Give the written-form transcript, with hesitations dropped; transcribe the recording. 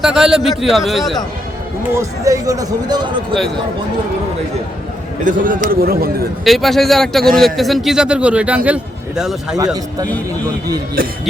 টাকা হলে বিক্রি হবে। ওই যে। তুমি ওসি যাই গোটা ছবি দাও, আর ফোন দিবেন গরু এই যে। এটা ছবি দাও, তোর গরু ফোন দিবেন। এই পাশে যে আরেকটা গরু দেখতেছেন, কি জাতের গরু এটা আঙ্কেল? এটা হলো শাহিওয়াল।